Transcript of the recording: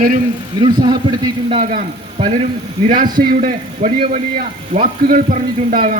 പലരും നിരുത്സാഹപ്പെടുത്തിയിട്ടുണ്ടാകാം, പലരും നിരാശയുടെ വലിയ വലിയ വാക്കുകൾ പറഞ്ഞിട്ടുണ്ടാകാം.